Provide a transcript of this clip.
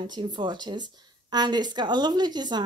1940s, and it's got a lovely design.